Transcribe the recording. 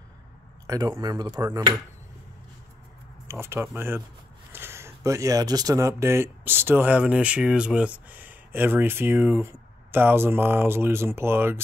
I don't remember the part number off the top of my head. But yeah, just an update. Still having issues with every few thousand miles losing plugs.